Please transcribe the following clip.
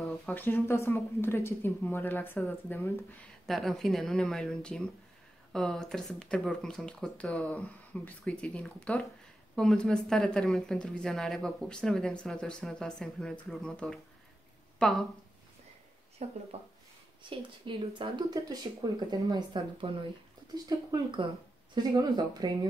Fac și nici nu-mi dau seama cum trece timpul, mă relaxează atât de mult. Dar, în fine, nu ne mai lungim. Trebuie oricum să-mi scot biscuiții din cuptor. Vă mulțumesc tare, tare mult pentru vizionare, vă pup și să ne vedem sănătoși și sănătoase în filmulețul următor. Pa! Și acolo, pa! Și aici, Liluța, du-te tu și culcă-te, nu mai sta după noi. Du-te și te culcă. Să știi că nu-ți dau premiu.